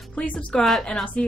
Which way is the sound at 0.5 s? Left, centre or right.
Left.